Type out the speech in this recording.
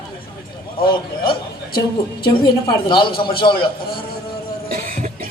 Okay. చెవు వినపడదు. 4 సంవత్సరాలుగా.